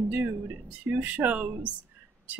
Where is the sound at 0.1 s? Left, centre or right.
Right.